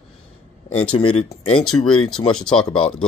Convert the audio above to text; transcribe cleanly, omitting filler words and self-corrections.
Ain't too really too much to talk about.